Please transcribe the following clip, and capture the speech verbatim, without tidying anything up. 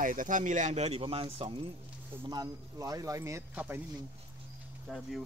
แต่ถ้ามีแรงเดินอีกประมาณสองประมาณร้อยร้อยเมตรเข้าไปนิดนึง จะวิว